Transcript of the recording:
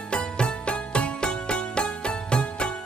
(no speech)